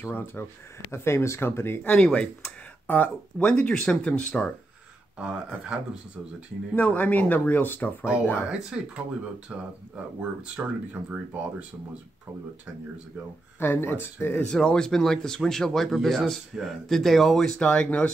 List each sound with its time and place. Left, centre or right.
0.0 s speech: left
2.0 s speech: centre
2.9 s speech: left
5.1 s speech: centre
6.7 s speech: left
8.5 s speech: centre
13.6 s speech: left
14.5 s speech: centre